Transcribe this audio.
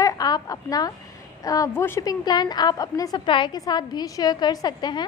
आप अपना वो शिपिंग प्लान आप अपने सप्लायर के साथ भी शेयर कर सकते हैं।